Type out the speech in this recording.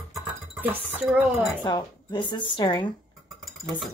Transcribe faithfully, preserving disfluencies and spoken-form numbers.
Destroy. All right, so this is stirring. This is